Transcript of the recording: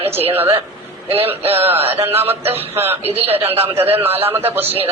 ചെയ്യുന്നത്. ഇനി രണ്ടാമത്തെ, ഇതിൽ രണ്ടാമത്തെ, അതായത് നാലാമത്തെ ക്വസ്റ്റ്യൻ.